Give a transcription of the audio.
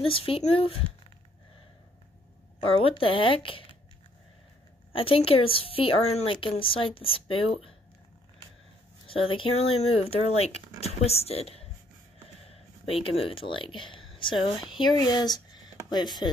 This feet move? Or what the heck? I think his feet are in like inside this boot. So they can't really move. They're like twisted. But you can move the leg. So here he is with his